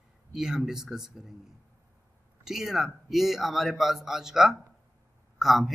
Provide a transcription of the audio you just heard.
ये हम डिस्कस करेंगे। ठीक है जनाब, ये हमारे पास आज का काम है।